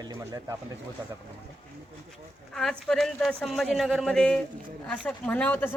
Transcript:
मधल्या, तर आपण त्याच्याबद्दल चर्चा करू. आजपर्यंत संभाजीनगरमध्ये असं म्हणावं तसं.